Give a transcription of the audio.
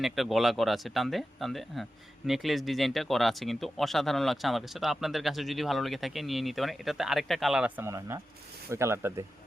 একটা গলা করা আছে, টান দে টান দে, হ্যাঁ, নেকলেস ডিজাইনটা করা আছে, কিন্তু অসাধারণ লাগছে আমার কাছে। তো আপনাদের কাছে যদি ভালো লেগে থাকে নিয়ে নিতে পারেন। এটাতে আরেকটা কালার আছে মনে হয় না, ওই কালারটাতে।